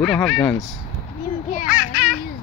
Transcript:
We don't have guns. I don't care. I can use.